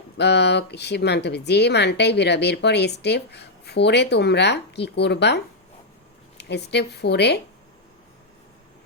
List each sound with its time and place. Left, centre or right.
0.2 s speech: left